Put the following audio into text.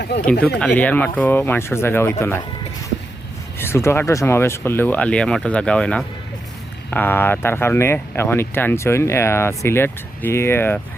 কিন্তু আলিয়ার মাঠো মানষর জাগা অইতো নায়। ছোটোখাটো সমাবেশ করলেও আলিয়ার মাঠো জাগা অয় না। আর তার কারণে এখন একটা আনছইন সিলেট।